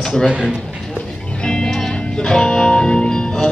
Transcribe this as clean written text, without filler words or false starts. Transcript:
The record.